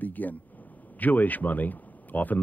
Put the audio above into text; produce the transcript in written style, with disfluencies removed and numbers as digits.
Begin. Jewish money, often.